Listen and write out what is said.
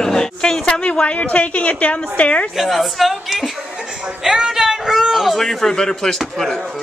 Can you tell me why you're taking it down the stairs? Because it's smoking. Aerodyne rules! I was looking for a better place to put it.